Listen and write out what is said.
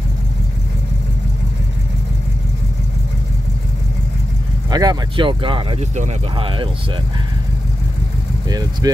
I got my choke on. I just don't have the high idle set. And it's been